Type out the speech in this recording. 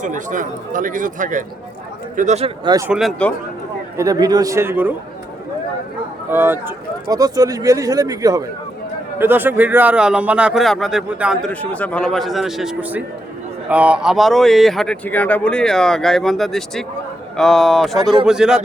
40 না, তাহলে কিছু থাকে। প্রিয় দর্শক, শুনলেন তো, এটা ভিডিওর শেষ গরু। কত 40-42 হলে বিক্রি হবে। প্রিয় দর্শক, ভিডিও আর লম্বা না করে আপনাদের প্রতি আন্তরিক শুভেচ্ছা ভালোবাসা জানিয়ে শেষ করছি। আবারও এই হাটের ঠিকানাটা বলি, গাইবান্ধা ডিস্ট্রিক্ট, সদর উপজেলা।